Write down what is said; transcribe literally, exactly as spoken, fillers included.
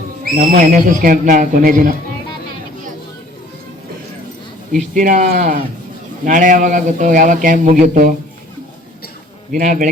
ನಮ್ಮ N S S ಕ್ಯಾಂಪ್ನ ಕೊನೆ ದಿನ. ಇಷ್ಟು ದಿನ ನಾಳೆ ಯಾವಾಗ ಆಗುತ್ತೋ, ಯಾವಾಗ ಕ್ಯಾಂಪ್ ಮುಗಿಯುತ್ತೋ, ದಿನ ಬೆಳಗ್ಗೆ.